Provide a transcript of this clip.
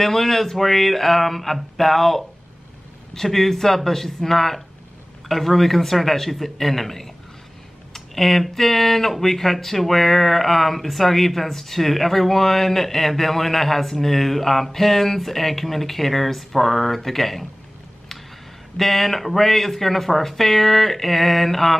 Then Luna is worried about Chibiusa, but she's not overly concerned that she's an enemy. And then we cut to where Usagi vents to everyone, and then Luna has new pins and communicators for the gang. Then Rei is going for a fair, and